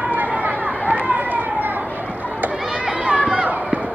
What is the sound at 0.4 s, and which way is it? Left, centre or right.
Chatter, right.